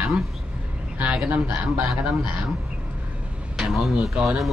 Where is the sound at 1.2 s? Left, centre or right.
Right.